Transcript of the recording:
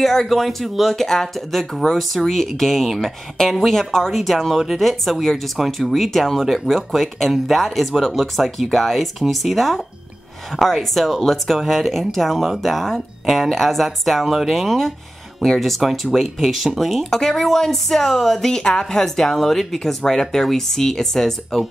We are going to look at the grocery game, and we have already downloaded it, so we are just going to re-download it real quick, and that is what it looks like, you guys. Can you see that? All right, so let's go ahead and download that, and as that's downloading, we are just going to wait patiently. Okay, everyone, so the app has downloaded because right up there we see it says